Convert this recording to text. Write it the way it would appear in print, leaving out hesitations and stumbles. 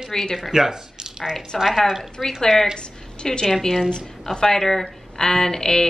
Three different ones. Yes. All right, so I have 3 clerics, 2 champions, a fighter, and a